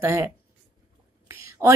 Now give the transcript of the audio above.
है। और।